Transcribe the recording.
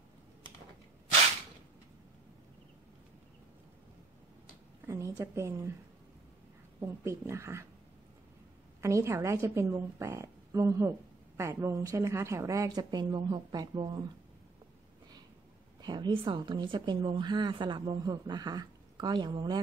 อันนี้จะเป็น วงปิดนะคะ อันนี้แถวแรกจะเป็นวง8วง6 8วงใช่ไหมคะแถวแรกจะเป็นวง6 8วง แถวที่2ตรงนี้จะเป็นวง5สลับวง6นะคะก็อย่างวงแรก